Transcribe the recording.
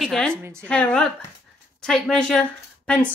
Again, hair up, tape measure, pencil.